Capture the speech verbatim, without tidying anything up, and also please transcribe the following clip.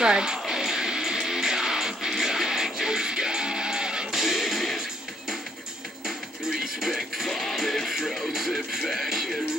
Card.